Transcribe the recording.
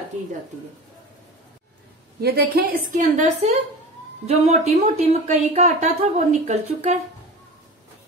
की जाती है। ये देखें, इसके अंदर से जो मोटी मोटी मकई का आटा था वो निकल चुका है।